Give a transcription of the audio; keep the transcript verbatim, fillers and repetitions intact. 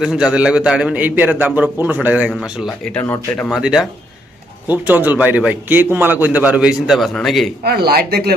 যাদের লাগবে তারা নেবেন। এই পেয়ারের দাম পড়বে পনেরোশো টাকা। দেখেন মাসাল্লাহ, এটা নটটা, এটা মাদিটা খুব চঞ্চল। বাইরে ভাই, কে কুমালা কিনতে পারবে এই চিন্তা পাস না নাকি? আর লাইট দেখলে।